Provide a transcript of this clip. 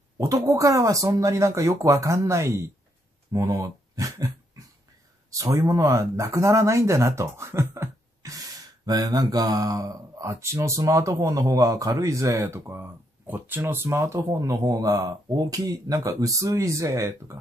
男からはそんなになんかよくわかんないもの、そういうものはなくならないんだなと。ね、なんか、あっちのスマートフォンの方が軽いぜとか、こっちのスマートフォンの方が大きい、なんか薄いぜとか。